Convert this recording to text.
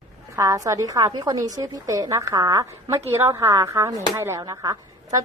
ค่ะ สวัสดีค่ะ พี่คนนี้ชื่อพี่เต๊ะนะคะ เมื่อกี้เราทาข้างนี้ให้แล้วนะคะ จะ